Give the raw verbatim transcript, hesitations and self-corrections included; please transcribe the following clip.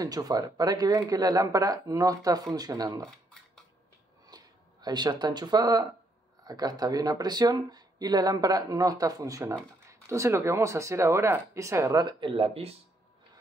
Enchufar para que vean que la lámpara no está funcionando. Ahí ya está enchufada, acá está bien a presión y la lámpara no está funcionando. Entonces lo que vamos a hacer ahora es agarrar el lápiz.